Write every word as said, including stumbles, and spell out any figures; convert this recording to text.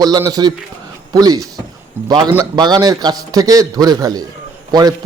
Kalyaneshwari police বাগনা- বাগানের কাছ থেকে ধরে ফেলে। পরে।